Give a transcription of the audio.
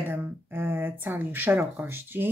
cali szerokości.